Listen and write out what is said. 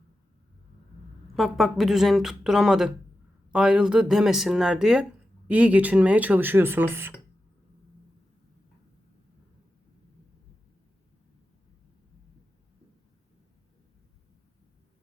Bak bak bir düzeni tutturamadı, ayrıldı demesinler diye iyi geçinmeye çalışıyorsunuz.